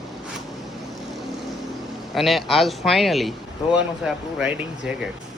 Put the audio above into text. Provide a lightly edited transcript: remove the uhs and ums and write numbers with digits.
અને આજ ફાઇનલી ધોવાનું છે આપણું રાઇડિંગ જેકેટ.